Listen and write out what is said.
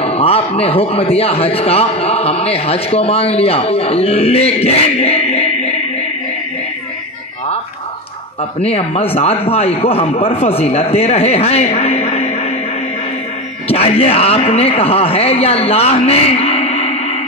आपने हुक्म दिया हज का, हमने हज को मांग लिया, लेकिन आप अपने अम्माज़ाद भाई को हम पर फजीलत दे रहे हैं। क्या ये आपने कहा है या अल्लाह ने?